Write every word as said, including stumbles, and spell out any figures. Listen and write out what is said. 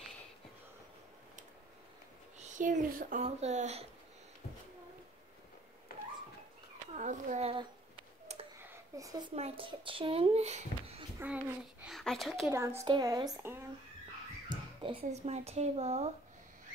Here's all the, all the, this is my kitchen, and I took you downstairs, and this is my table.